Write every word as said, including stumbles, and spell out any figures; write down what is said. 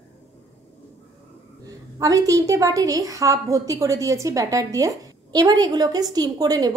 আমি তিনটে বাটিরই হাফ ভর্তি করে দিয়েছি ব্যাটার দিয়ে। এবার এগুলোকে স্টিম করে নেব।